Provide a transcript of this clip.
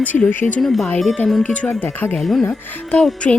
ছিল, সেই জন্য বাইরে তেমন কিছু আর দেখা গেল না। তাও ট্রেন।